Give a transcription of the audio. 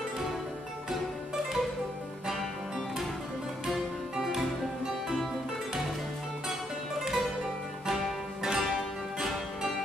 (no speech)